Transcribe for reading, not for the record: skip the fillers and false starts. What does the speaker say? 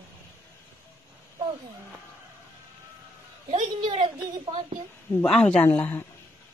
लैदिने एउटा दिदी पक्यो। आफू जान्ला।